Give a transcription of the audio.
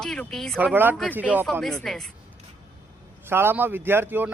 ખળભળાટ મચી જવા પામ્યો છે. શાળામાં વિદ્યાર્થીઓના.